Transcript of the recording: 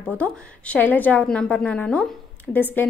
ಮಾಡ್ಬೋದು. ಶೈಲಜಾ ಅವ್ರ ನಂಬರ್ನ ನಾನು ಡಿಸ್ಪ್ಲೇ.